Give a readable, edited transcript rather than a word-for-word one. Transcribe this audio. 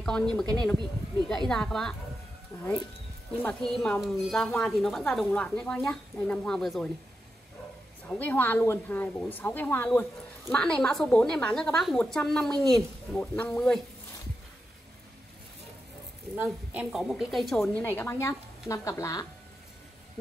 Con nhưng mà cái này nó bị gãy ra các bác ạ. Đấy. Nhưng mà khi mà ra hoa thì nó vẫn ra đồng loạt nhé các bác nhá. Đây năm hoa vừa rồi này. 6 cái hoa luôn, 2 4 6 cái hoa luôn. Mã này mã số 4 em bán cho các bác 150.000, 150. Vâng, em có một cái cây chồn như này các bác nhá, 5 cặp lá.